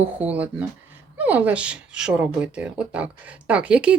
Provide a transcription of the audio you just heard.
Холодно. Ну, але ж що робити? Отак. Так, який